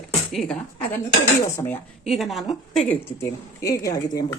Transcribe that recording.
ಈಗ ಅದನ್ನು ತೆಗೆಯುವ ಸಮಯ. ಈಗ ನಾನು ತೆಗೆಯುತ್ತಿದ್ದೇನೆ. ಹೇಗೆ ಆಗಿದೆ ಎಂಬುದು.